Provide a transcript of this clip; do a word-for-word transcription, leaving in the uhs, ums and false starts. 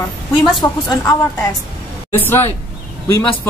We must focus on our test. That's right. We must.